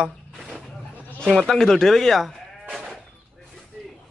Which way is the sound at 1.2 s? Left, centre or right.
Centre.